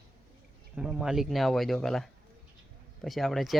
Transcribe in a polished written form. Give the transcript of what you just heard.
હમણાં માલિકને આવવા દો પહેલાં, પછી આપણે ચેક.